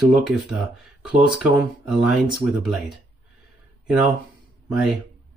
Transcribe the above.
To look if the close comb aligns with the blade. You know, my